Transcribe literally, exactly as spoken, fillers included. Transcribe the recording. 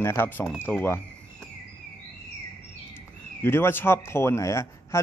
นะครับสองตัว อยู่ที่ว่าชอบโทนไหนอะถ้า